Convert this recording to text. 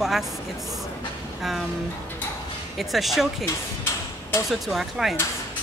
For us, it's a showcase also to our clients.